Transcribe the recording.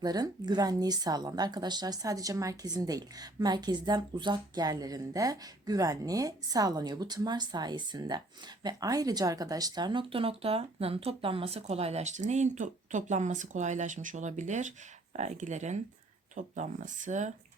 Güvenliği sağlandı. Arkadaşlar, sadece merkezin değil, merkezden uzak yerlerinde güvenliği sağlanıyor bu tımar sayesinde. Ve ayrıca arkadaşlar, nokta noktanın toplanması kolaylaştı. Neyin toplanması kolaylaşmış olabilir? Vergilerin toplanması.